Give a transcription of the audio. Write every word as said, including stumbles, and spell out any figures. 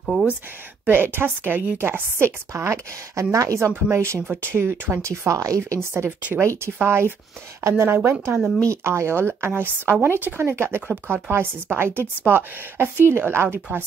Apples, but at Tesco you get a six pack, and that is on promotion for two twenty-five instead of two eighty-five. And then I went down the meat aisle and I, I wanted to kind of get the Clubcard prices, but I did spot a few little Aldi prices.